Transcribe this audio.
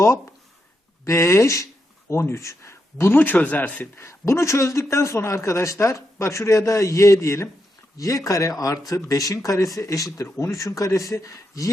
Hop 5, 13. Bunu çözersin. Bunu çözdükten sonra arkadaşlar bak şuraya da y diyelim. Y kare artı 5'in karesi eşittir 13'ün karesi. Y.